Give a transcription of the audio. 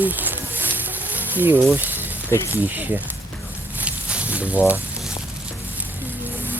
І ось такі ще два.